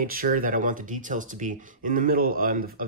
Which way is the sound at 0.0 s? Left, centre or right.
Right.